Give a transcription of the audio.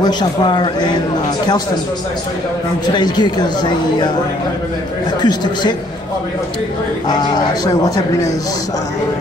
Workshop Bar in Kelston, and today's gig is a acoustic set. So what's happening is